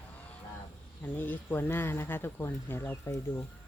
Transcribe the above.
อันนี้อีกัวน่านะคะ ทุกคนเดี๋ยวเราไปดู